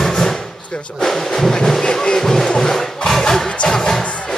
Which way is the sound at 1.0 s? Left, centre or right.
Centre.